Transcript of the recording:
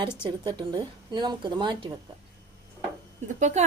അരച്ചെടുത്തിട്ടുണ്ട്. ഇനി നമുക്കിത് മാറ്റി വെക്കാം. ഇതിപ്പോൾ.